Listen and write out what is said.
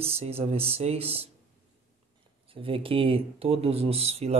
6AV6. Você vê que todos os